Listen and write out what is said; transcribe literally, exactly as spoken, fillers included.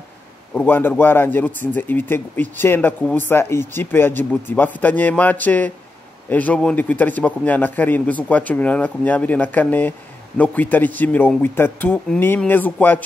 U Rwanda rwarangiye rutsinze ibitego icyenda ku busa iyi kipe ya Djibouti. Bafitanye match ejo bundi ku itariki makumyabiri na karindwi z'ukwa cumi na makumyabiri na kane no ku itariki mirongo itatu n'imwe z'ukwa.